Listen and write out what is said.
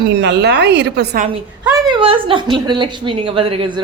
நீ நல்லா இருப்ப சாமி. ஹாய் வியூவர்ஸ், நான் உங்களோட லக்ஷ்மி. நீங்கள் பார்த்துருக்க.